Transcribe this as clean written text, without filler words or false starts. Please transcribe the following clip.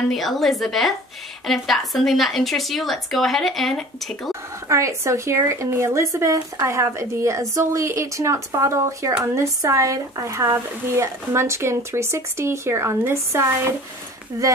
The Elizabeth. And if that's something that interests you, let's go ahead and take a look. Alright, so here in the Elizabeth, I have the Zolli 18-ounce bottle here on this side. I have the Munchkin 360 here on this side.